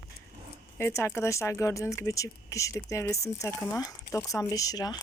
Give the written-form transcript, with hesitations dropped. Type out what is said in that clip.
Evet arkadaşlar, gördüğünüz gibi çift kişilik nevresim takımı 95 lira.